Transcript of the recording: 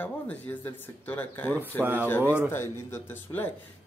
Y es del sector acá Por entre favor. Bellavista y Lindo Tesulay.